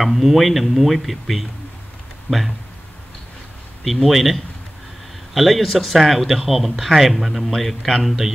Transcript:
6និង1ភាគ2បាទទី1ណាឥឡូវយើងសិក្សាឧទាហរណ៍បន្ថែមបាទដើម្បីឲ្យកាន់តែ